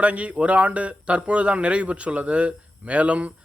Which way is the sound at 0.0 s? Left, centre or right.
Right.